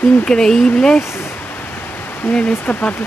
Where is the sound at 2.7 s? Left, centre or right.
Left.